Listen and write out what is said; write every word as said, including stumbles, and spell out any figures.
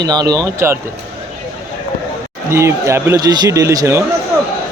నాలుగు చార్తే. ఇది యాపిల్ వచ్చేసి డెలిషన్.